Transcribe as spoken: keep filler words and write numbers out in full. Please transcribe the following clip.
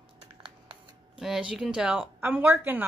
And as you can tell, I'm working